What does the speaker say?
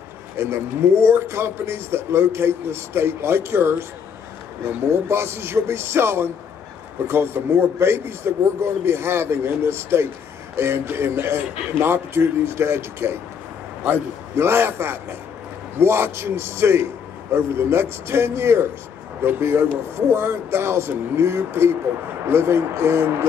And the more companies that locate in the state like yours, the more buses you'll be selling, because the more babies that we're going to be having in this state and opportunities to educate. You laugh at me. Watch and see. Over the next 10 years, there'll be over 400,000 new people living in